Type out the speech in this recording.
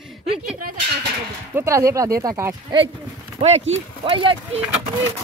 Aqui, traz a caixa pra dentro. Vou trazer pra dentro a caixa. Eita, olha aqui, olha aqui.